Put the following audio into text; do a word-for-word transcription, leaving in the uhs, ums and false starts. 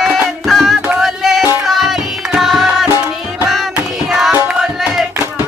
बोले सारी रात नी बम्बिया बोले।